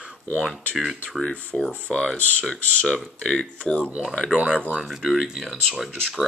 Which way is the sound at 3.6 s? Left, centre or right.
Left.